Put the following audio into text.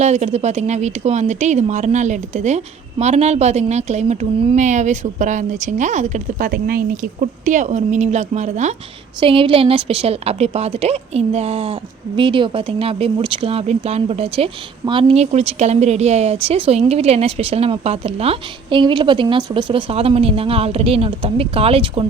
அதுக்கடுத்து பார்த்திங்கன்னா வீட்டுக்கும் வந்துட்டு இது மறுநாள் எடுத்தது. மறுநாள் பார்த்திங்கன்னா கிளைமேட் உண்மையாகவே சூப்பராக இருந்துச்சுங்க. அதுக்கடுத்து பார்த்திங்கன்னா இன்றைக்கி குட்டியாக ஒரு மினி விளாக் மாதிரி தான். ஸோ எங்கள் வீட்டில் என்ன ஸ்பெஷல் அப்படியே பார்த்துட்டு இந்த வீடியோ பார்த்திங்கன்னா அப்படியே முடிச்சுக்கலாம் அப்படின்னு பிளான் போட்டாச்சு. மார்னிங்கே குளித்து கிளம்பி ரெடி ஆயாச்சு. ஸோ எங்கள் வீட்டில் என்ன ஸ்பெஷல் நம்ம பார்த்துடலாம். எங்கள் வீட்டில் பார்த்திங்கன்னா சுட சுட சாதம் பண்ணியிருந்தாங்க. ஆல்ரெடி என்னோடய தம்பி காலேஜ் கொண்டு